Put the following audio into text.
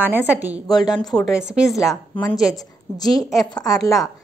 पाहण्यासाठी golden food रेसिपीजला म्हणजेच GFRला.